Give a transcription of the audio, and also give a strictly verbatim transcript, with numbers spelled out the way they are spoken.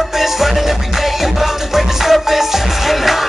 Purpose, grinding every day, about to break the surface. It's getting hot.